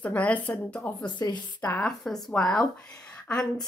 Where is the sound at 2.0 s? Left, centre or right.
Centre.